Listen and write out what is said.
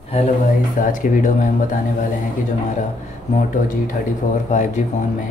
Hello guys, आज के video में हम बताने वाले हैं कि जो हमारा Moto G34 5G phone में।